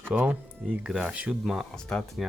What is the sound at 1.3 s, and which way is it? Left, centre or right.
Speech, centre.